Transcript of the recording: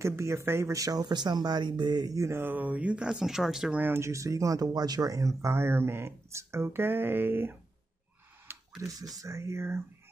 Could be a favorite show for somebody, but you know, you got some sharks around you, so you're going to have to watch your environment, okay? What does this say here?